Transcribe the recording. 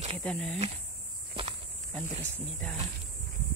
계단을 만들었습니다.